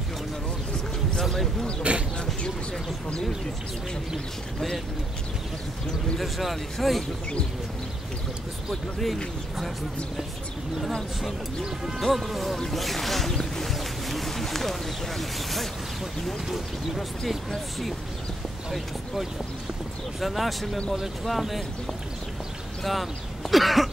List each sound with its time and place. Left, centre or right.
1.2 s a sound: centre
1.8 s speech: right
6.1 s speech: centre
8.6 s speech: centre
12.0 s speech: centre
13.4 s a sound: centre
16.4 s speech: centre
20.2 s speech: centre
22.8 s speech: centre